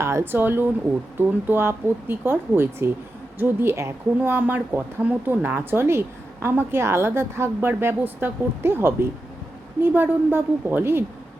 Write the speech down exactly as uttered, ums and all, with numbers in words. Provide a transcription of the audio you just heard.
চালচলন অত্যন্ত আপত্তিকর হয়েছে। যদি এখনও আমার কথা মতো না চলে, আমাকে আলাদা থাকবার ব্যবস্থা করতে হবে। নিবারণবাবু বলেন।